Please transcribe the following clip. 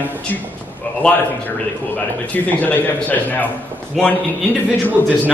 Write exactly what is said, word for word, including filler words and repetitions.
Two, a lot of things are really cool about it, but two things I'd like to emphasize now. One, an individual does not